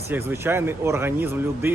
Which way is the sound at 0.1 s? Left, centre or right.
Centre.